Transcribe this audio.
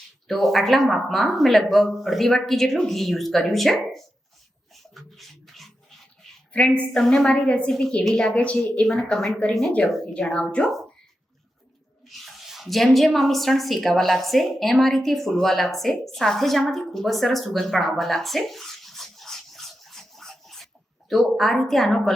તો આટલા માપમાં મેં લગભગ અડધી વાટકી જેટલું ઘી યુઝ કર્યું છે. ફ્રેન્ડ્સ, તમને મારી રેસીપી કેવી લાગે છે એ મને કમેન્ટ કરીને જરૂરથી જણાવજો. જેમ જેમ આ મિશ્રણ શેકાવા લાગશે એમ આ રીતે ફૂલવા લાગશે, સાથે જ આમાંથી ખૂબ જ સરસ સુગંધ પણ આવવા લાગશે. તો આ રીતે આનો